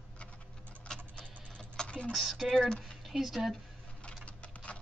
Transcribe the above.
Being scared. He's dead.